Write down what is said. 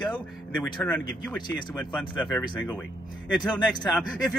Go, and then we turn around and give you a chance to win fun stuff every single week. Until next time, if you're